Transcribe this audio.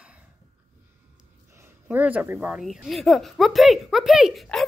Where is everybody? Repeat! Repeat!